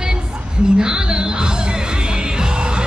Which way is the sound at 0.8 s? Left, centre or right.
Right.